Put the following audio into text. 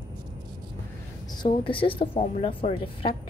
So this is the formula for refractive.